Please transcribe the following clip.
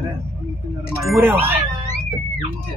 ওরে ভাই।